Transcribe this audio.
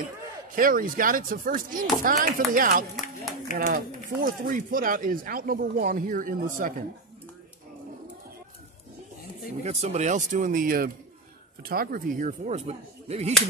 Carey's got it to first in time for the out. And a 4-3 putout is out number one here in the second. We got somebody else doing the photography here for us, but maybe he should.